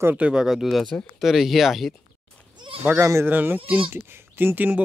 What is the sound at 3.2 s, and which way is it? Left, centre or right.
Speech, right.